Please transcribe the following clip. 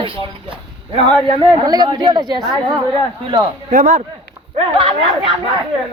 ভিডিওটা শেষ। তুই ল। মার।